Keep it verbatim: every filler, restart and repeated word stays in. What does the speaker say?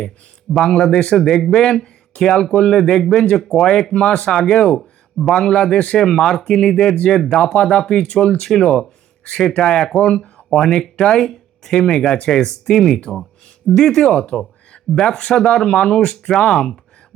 বাংলাদেশে দেখবেন, খেয়াল করলে দেখবেন যে কয়েক মাস আগেও বাংলাদেশে মার্কিনীদের যে দাপাদাপি চলছিল, সেটা এখন অনেকটাই থেমে গেছে, স্তিমিত। দ্বিতীয়ত, ব্যবসাদার মানুষ ট্রাম্প।